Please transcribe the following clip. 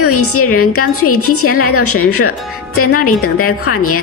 有一些人干脆提前来到神社，在那里等待跨年。